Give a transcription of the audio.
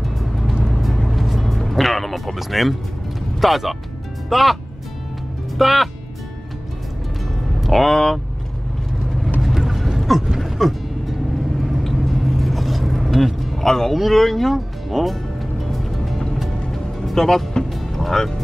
Ja, nochmal Pommes nehmen. Da ist er. Da! Da! Oh. Einmal umdrehen hier. Ja. Ist da was? Nein.